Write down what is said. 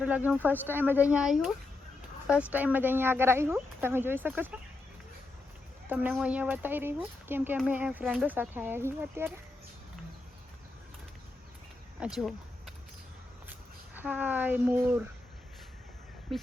લાગે હું first time જ અહીંયા આવી હું, ફર્સ્ટ ટાઈમ જ અહીંયા આગળ આવી હું. તમે જોઈ શકો છો, તમને હું અહીંયા બતાવી રહી હું, કેમ કે અમે ફ્રેન્ડો સાથે આવ્યા છીએ અત્યારે. આ જો, હાય મોર.